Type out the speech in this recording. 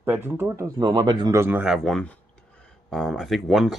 Bedroom door does? No, my bedroom doesn't have one. I think one